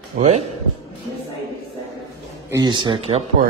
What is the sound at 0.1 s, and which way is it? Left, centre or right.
Speech, right.